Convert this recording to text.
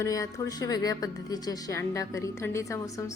या थोडीशी वेगळ्या पद्धतीची अशी अंडा करी. थंडीचा मोसम.